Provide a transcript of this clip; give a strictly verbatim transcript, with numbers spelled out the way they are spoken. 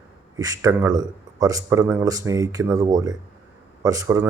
ഇഷ്ടങ്ങൾ, പരസ്പരം നിങ്ങൾ സ്നേഹിക്കുന്നത് പോലെ, പരസ്പരം.